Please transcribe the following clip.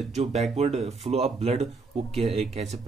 जो backward flow of blood वो कैसे।